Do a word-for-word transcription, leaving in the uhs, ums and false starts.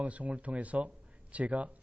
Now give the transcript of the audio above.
방송을 통해서 제가.